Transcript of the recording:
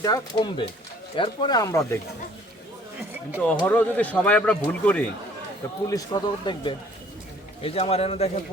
এটা কমবে, এরপরে আমরা দেখব। কিন্তু অহরহ যদি সবাই আমরা ভুল করি, তো পুলিশ কত দেখবে? এই যে আমার এনে দেখেন।